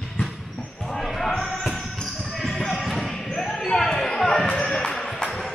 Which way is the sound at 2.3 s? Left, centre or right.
Centre.